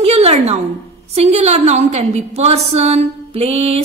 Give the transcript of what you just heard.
Singular noun. Singular noun can be person, place,